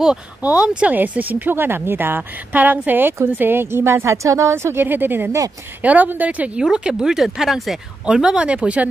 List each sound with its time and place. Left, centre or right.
0.4 s a woman's voice: right
4.8 s a woman's voice: right
6.6 s speech: centre
8.1 s speech: centre